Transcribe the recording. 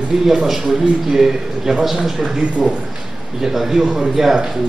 Επειδή απασχολεί και διαβάσαμε στον τύπο για τα δύο χωριά που